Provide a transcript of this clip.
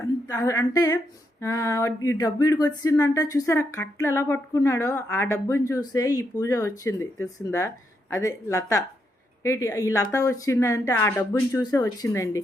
అంటే ఈ డబ్బు వీడికి వచ్చిందంట. చూసారా కట్లు ఎలా పట్టుకున్నాడో, ఆ డబ్బుని చూసే ఈ పూజ వచ్చింది తెలిసిందా. అదే లత ఏంటి ఈ లత వచ్చిందంటే ఆ డబ్బుని చూసే వచ్చిందండి.